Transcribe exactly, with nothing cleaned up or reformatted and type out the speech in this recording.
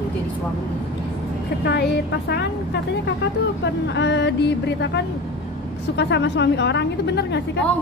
Jadi suami. Terkait pasangan, katanya kakak tuh pernah eh, diberitakan suka sama suami orang, itu benar nggak sih, Kak? Oh.